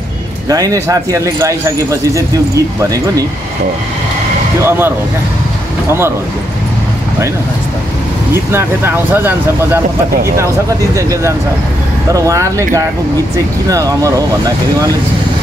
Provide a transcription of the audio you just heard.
गाइने साथीहरूले गाइसकेपछि चाहिँ त्यो गीत भनेको नि त्यो अमर हो क्या, अमर हो त्यो, होइन? गीत नाथे त आउँछ जान्छ, बजारमा कति गीत आउँछ कति जान्छ, तर उहाँहरूले गाएको गीत चाहिँ किन अमर हो भन्दाखेरि उहाँले।